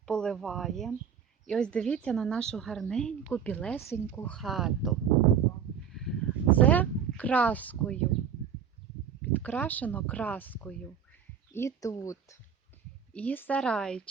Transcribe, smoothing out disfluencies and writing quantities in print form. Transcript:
Поливає. І ось дивіться на нашу гарненьку білесеньку хату. Це краскою, підкрашено краскою. І тут, і сарайчик.